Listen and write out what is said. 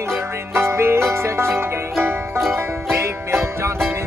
In this big section game. Big Bill Johnson.